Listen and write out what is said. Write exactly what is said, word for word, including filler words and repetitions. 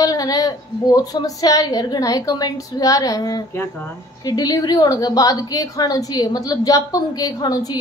है ना बहुत समस्या आ रही है, घणाए कमेंट्स भी आ रहे हैं। क्या कहा? कि डिलीवरी होने के बाद के खाना चाहिए, मतलब जापम के खाना चाहिए।